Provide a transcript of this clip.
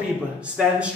People, stand.